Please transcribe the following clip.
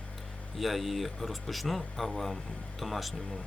Я її розпочну, а вам в домашньому.